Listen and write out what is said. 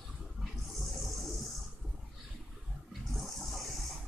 (no speech)